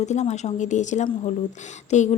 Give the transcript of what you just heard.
দিলাম আর সঙ্গে দিয়েছিলাম হলুদ। তো এইগুলো।